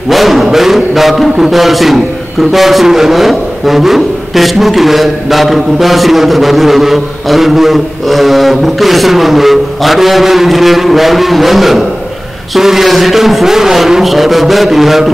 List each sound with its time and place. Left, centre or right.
0.1 s music: centre
1.4 s a man's voice: centre